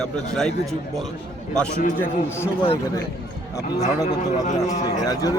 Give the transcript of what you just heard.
আপনার যাই কিছু বাৎসরিক যে একটা উৎসব হয় এখানে, আপনি ধারণা করতে পারবেন, আসছে এখানে।